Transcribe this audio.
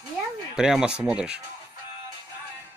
Прямо смотришь.